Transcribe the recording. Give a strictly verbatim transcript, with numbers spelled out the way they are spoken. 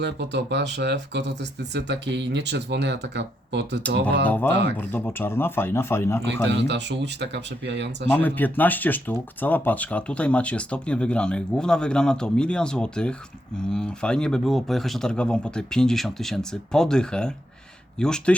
Podoba, że w kolorystyce takiej nie czerwonej, a taka bordowa. Bordowa, tak. bordowo-czarna, fajna, fajna, kochani. No i ta, ta żółć taka przebijająca Mamy się. No. piętnaście sztuk, cała paczka. Tutaj macie stopnie wygranych. Główna wygrana to milion złotych. Mm, Fajnie by było pojechać na targową po te pięćdziesiąt tysięcy. Podychę. Już.